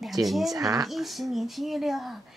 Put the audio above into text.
检查。2010年7月6号。